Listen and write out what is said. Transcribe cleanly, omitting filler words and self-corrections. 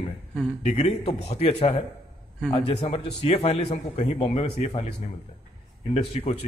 में डिग्री तो बहुत ही अच्छा है। आज जैसे हमारे जो सीए फाइनलिस्ट, हमको कहीं बॉम्बे में सीए फाइनलिस्ट नहीं मिलते, इंडस्ट्री को।